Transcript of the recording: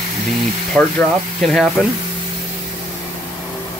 The part drop can happen.